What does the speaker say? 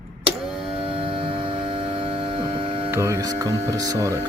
To jest kompresorek.